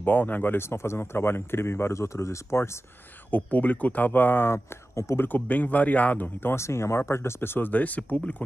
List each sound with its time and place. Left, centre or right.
0.0 s speech: left
3.3 s speech: left
4.9 s a man's voice: left
5.2 s speech: left
6.5 s speech: left